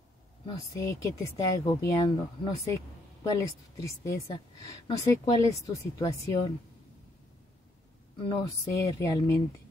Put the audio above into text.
No sé qué te está agobiando, no sé cuál es tu tristeza, no sé cuál es tu situación, no sé realmente.